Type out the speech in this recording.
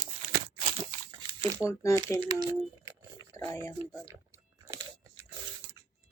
I-fold natin ng triangle.